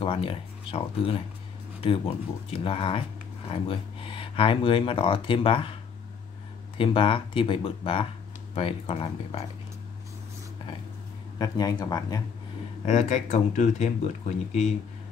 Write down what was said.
Các bạn nhớ này, 64 này trừ 44 chính là 2, 20. 20 mà đó là thêm 3. Thêm 3 thì phải bớt 3, vậy còn lại 17. Đấy, rất nhanh các bạn nhé. Đây là cách cộng trừ thêm bớt của những cái.